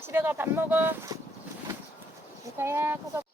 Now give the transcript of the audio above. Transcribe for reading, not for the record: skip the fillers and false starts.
집에 가 밥 먹어. 모카야, 가서.